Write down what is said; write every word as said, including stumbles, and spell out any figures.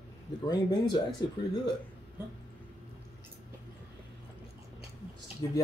The green beans are actually pretty good. Just to give you